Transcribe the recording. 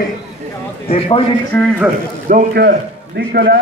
C'est pas une excuse. Donc, Nicolas.